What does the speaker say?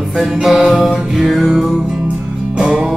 Something about you. Oh.